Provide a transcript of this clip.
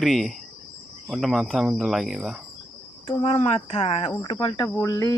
ওটা মাথার মধ্যে লাগিয়ে দাও। তোমার মাথা উল্টো পাল্টা বললেই।